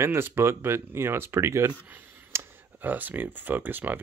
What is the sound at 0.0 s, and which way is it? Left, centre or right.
Speech, right.